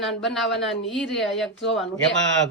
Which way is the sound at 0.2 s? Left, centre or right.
Centre.